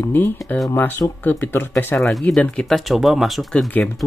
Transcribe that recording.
Ini masuk ke fitur spesial lagi dan kita coba masuk ke game.